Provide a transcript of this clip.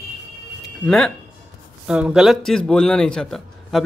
मैं गलत चीज़ बोलना नहीं चाहता। आप।